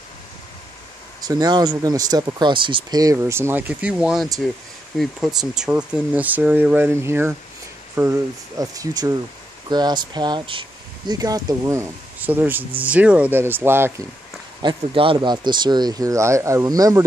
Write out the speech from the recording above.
So now as we're going to step across these pavers, and like if you wanted to, maybe put some turf in this area right in here for a future grass patch, you got the room. So there's zero that is lacking. I forgot about this area here. I remembered.